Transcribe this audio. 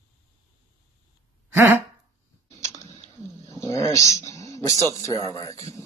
We're still at the 3-hour mark.